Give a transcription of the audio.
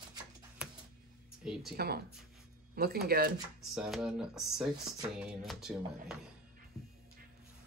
18. Come on. Looking good. 7, 16, too many.